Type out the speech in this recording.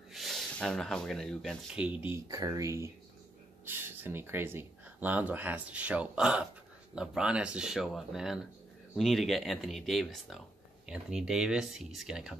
I don't know how we're going to do against KD, Curry. It's going to be crazy. Lonzo has to show up. LeBron has to show up, man. We need to get Anthony Davis, though. Anthony Davis, he's going to come.